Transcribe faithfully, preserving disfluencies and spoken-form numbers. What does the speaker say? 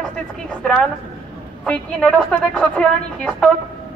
Komunistických stran, cítí nedostatek sociálních jistot.